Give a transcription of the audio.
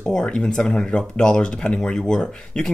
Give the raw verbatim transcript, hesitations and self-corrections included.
or even seven hundred dollars depending where you were. You can